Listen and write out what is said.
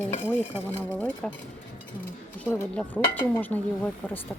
Ой, яка вона велика. Можливо, для фруктів можна її використати.